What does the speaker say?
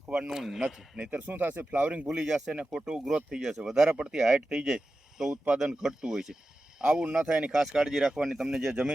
રાખવાનું નથી, નહીંતર શું થશે? ફ્લાવરિંગ ભૂલી જશે અને ખોટું ગ્રોથ થઈ જશે. વધારે પડતી હાઇટ થઈ જાય તો ઉત્પાદન ઘટતું હોય છે. આવું ન થાય એની ખાસ કાળજી રાખવાની. તમને જે જમીન.